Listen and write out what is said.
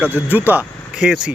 কাছে জুতা খেয়েছি।